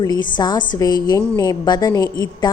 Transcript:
ಸಾಸಿವೆ, ಎಣ್ಣೆ, ಬದನೆ.